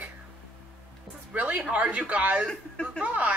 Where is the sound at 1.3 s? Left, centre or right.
Right.